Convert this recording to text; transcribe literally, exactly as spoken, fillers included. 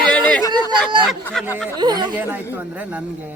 Actually ನನಗೇನಾಯ್ತು ಅಂದ್ರೆ, ನನಗೆ.